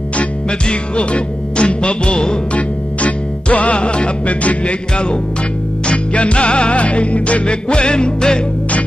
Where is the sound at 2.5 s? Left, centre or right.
Left.